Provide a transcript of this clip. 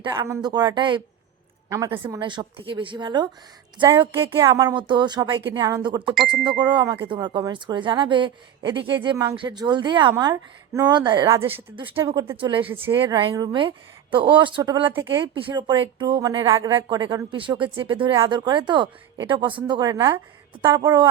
এটা আনন্দ করাটাই আমার কাছে মনে হয় সব থেকে বেশি ভালো। যাই হোক, কে কে আমার মতো সবাইকে নিয়ে আনন্দ করতে পছন্দ করো আমাকে তোমরা কমেন্টস করে জানাবে। এদিকে যে মাংসের ঝোল দিয়ে আমার ননদ রাজের সাথে দুষ্টামি করতে চলে এসেছে ড্রয়িং রুমে। তো ও ছোটোবেলা থেকেই পিসির ওপরে একটু মানে রাগ রাগ করে, কারণ পিসি ওকে চেপে ধরে আদর করে, তো এটা পছন্দ করে না। তো তারপর ও